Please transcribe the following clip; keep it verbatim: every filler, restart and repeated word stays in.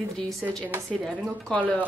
Did research and they said having a collar.